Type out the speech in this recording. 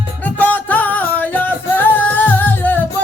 কথায় আছে।